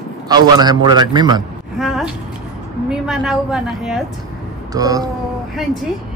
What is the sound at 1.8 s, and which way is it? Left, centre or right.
A woman's voice, centre.